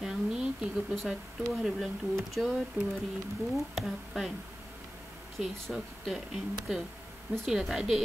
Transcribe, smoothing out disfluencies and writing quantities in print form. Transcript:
Yang ni 31 hari bulan 7 2008. Okey, so kita enter. Mestilah tak ada.